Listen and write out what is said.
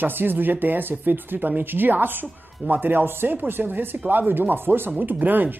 O chassi do GTS é feito estritamente de aço, um material 100% reciclável de uma força muito grande.